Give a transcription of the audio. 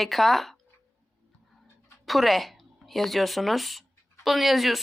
Pure yazıyorsunuz. Bunu yazıyorsunuz.